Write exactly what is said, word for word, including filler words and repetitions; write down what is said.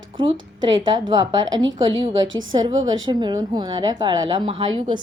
कृत, त्रेता, द्वापार आणि कलियुगाची सर्व वर्ष मिळून होणाऱ्या काळाला महायुग.